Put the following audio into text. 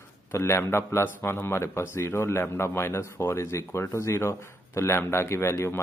तो lambda plus 1 हमारे पास 0, lambda minus 4 is equal to 0, तो लैम्डा की वैल्यू।